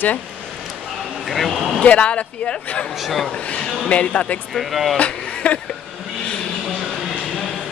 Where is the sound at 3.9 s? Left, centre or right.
Left.